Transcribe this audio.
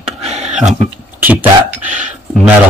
Keep that metal.